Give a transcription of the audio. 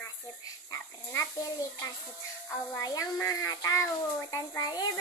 Nasib, tak pernah pilih kasih. Allah yang Maha Tahu tanpa.